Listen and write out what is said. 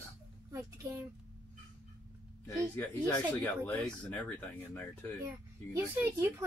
Like the game. Yeah, he's actually got legs and everything in there too. Yeah. You said you played.